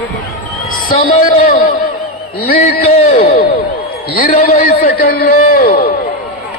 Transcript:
సమయం మీకు 20 సెకండ్లు.